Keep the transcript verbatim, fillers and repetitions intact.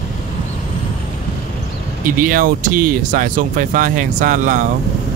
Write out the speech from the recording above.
ອີ ດີ ແອລ ທີ ສາຍສົ່ງໄຟຟ້າແຫ່ງຊາດລາວ.